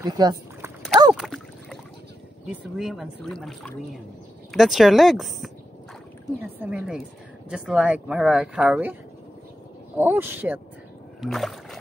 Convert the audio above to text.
Because, oh! They swim and swim and swim. That's your legs. Yes, my legs. Just like Mariah Carey. Oh shit.